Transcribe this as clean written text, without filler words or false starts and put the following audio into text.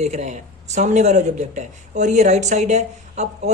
देख रहे हैं, सामने वाला जो ऑब्जेक्ट है, और ये राइट साइड है। अब।